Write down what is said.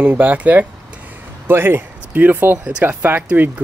Coming back there. But hey, it's beautiful. It's got factory